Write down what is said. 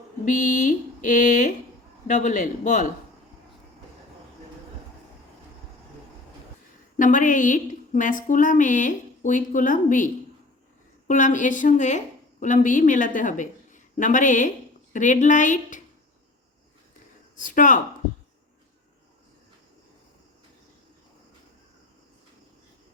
BALL, ball. Number 8, match column A with column B. Column এর সঙ্গে column B মেলাতে হবে। Number A, red light, stop.